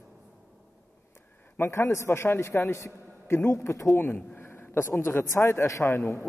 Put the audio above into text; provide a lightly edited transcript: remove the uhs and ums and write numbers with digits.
Man kann es wahrscheinlich gar nicht genug betonen, dass unsere Zeiterscheinung.